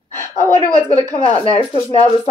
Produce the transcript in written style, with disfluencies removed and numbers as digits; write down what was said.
I wonder what's going to come out next, because now the